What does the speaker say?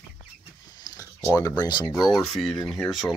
I wanted to bring some grower feed in here, so I'm